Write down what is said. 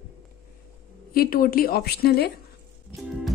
ये totally optional है।